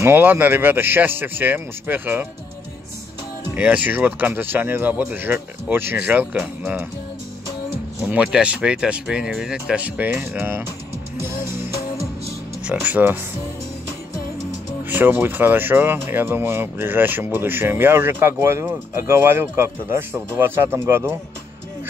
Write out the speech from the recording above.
Ну ладно, ребята, счастья всем, успехов. Я сижу, вот кондиционер работает, очень жарко, да. Он мой таспей, не видите, таспей, да. Так что все будет хорошо, я думаю, в ближайшем будущем. Я уже как говорил как-то, да, что в 2020 году.